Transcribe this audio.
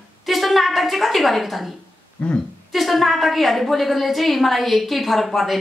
त्यस्तो नाटक चाहिँ कति गरेको त नि? त्यस्तो नाटकीहरूले बोलेकोले चाहिँ मलाई केही फरक पर्दैन।